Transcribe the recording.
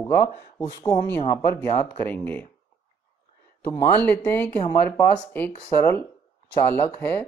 होगा उसको हम यहाँ पर ज्ञात करेंगे। तो मान लेते हैं कि हमारे पास एक सरल चालक है।